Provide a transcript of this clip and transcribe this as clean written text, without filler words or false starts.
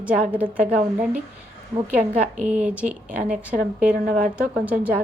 జాగ్రత్తగా ఉండండి. ముఖ్యంగా ఈ జి అనే అక్షరం పేరున్న వారితో కొంచెం.